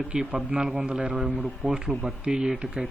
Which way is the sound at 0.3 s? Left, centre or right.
Right.